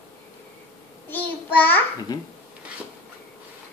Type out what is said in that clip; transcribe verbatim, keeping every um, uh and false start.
Zebra. Mm-hmm.